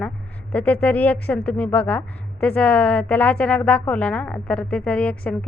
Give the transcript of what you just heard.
तर त्याचं रिॲक्शन तुम्ही बघा. त्याला अचानक दाखवलं ना, तर त्याचं रिॲक्शन.